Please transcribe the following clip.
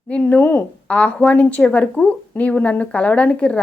నిన్ను ఆహ్వానించే వరకు నీవు నన్ను కలవడానికి.